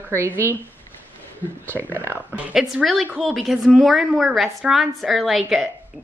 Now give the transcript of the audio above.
Crazy. Check that out. It's really cool because more and more restaurants are like